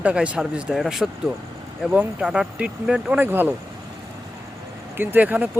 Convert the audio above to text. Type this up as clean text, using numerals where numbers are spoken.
টাকায় সার্ভিস দেয়, এটা সত্য। এবং টাটার ট্রিটমেন্ট অনেক ভালো, কিন্তু এখানে।